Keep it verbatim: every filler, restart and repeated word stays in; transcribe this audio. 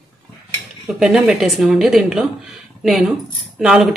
ఇప్పుడు పెన్నం పెట్టేసినామండి. దీంట్లో నేను నాలుగు.